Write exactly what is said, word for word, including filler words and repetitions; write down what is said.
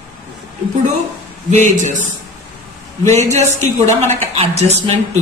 ఇప్పుడు wages, wages కి కూడా మనకి అడ్జస్ట్మెంట్.